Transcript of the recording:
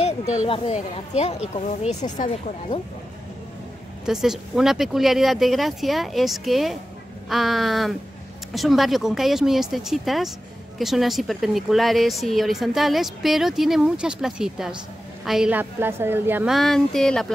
Del barrio de Gracia y, como veis, está decorado. Entonces, una peculiaridad de Gracia es que es un barrio con calles muy estrechitas, que son así perpendiculares y horizontales, pero tiene muchas placitas. Hay la Plaza del Diamante, la